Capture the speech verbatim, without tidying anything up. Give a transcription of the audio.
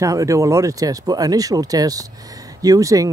Time to do a lot of tests, but initial tests using.